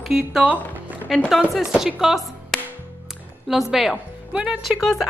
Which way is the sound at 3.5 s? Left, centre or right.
Centre.